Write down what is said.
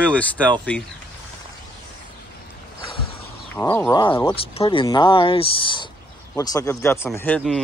Really stealthy. All right, looks pretty nice. Looks like it's got some hidden